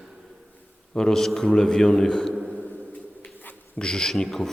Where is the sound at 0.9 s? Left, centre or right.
Centre.